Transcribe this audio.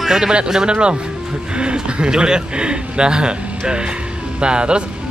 Coba coba lihat, udah bener belum? Coba lihat. Nah, terus.